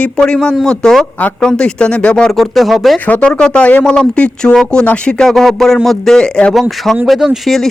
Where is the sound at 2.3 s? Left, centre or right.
Centre.